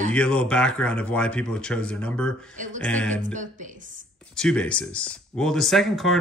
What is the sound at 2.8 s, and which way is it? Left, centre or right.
Speech, centre.